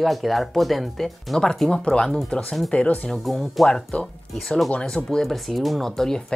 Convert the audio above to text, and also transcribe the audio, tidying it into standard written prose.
Iba a quedar potente. No partimos probando un trozo entero, sino que un cuarto, y solo con eso pude percibir un notorio efecto.